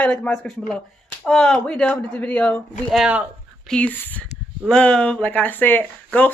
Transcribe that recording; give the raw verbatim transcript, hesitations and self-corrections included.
Look at my description below. Uh, we done with this video. We out. Peace. Love. Like I said, go.